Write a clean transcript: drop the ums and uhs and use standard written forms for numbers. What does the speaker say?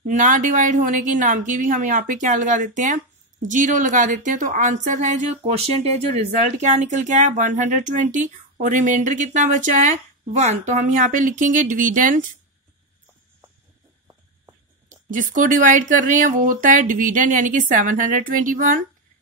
ना डिवाइड होने के नाम की भी हम यहाँ पे क्या लगा देते हैं, जीरो लगा देते हैं। तो आंसर है जो क्वोशेंट है, जो रिजल्ट क्या निकल के आया 120 और रिमाइंडर कितना बचा है 1। तो हम यहाँ पे लिखेंगे डिविडेंड, जिसको डिवाइड कर रहे हैं वो होता है डिविडेंड, यानी कि 721।